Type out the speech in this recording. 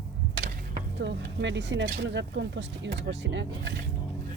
তো মেডিসিন আর কোনো জাত কম্পোস্ট ইউজ করছি না।